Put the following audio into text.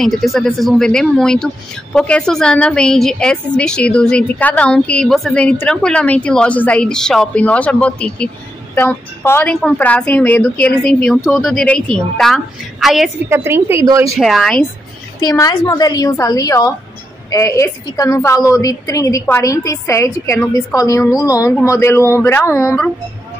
Eu tenho certeza que vocês vão vender muito, porque a Suzana vende esses vestidos, gente, cada um que vocês vendem tranquilamente em lojas aí de shopping, loja boutique. Então, podem comprar sem medo que eles enviam tudo direitinho, tá? Aí esse fica R$ 32. Tem mais modelinhos ali, ó. Esse fica no valor de 47, que é no biscolinho no longo, modelo ombro a ombro.